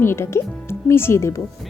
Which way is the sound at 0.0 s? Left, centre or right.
Left.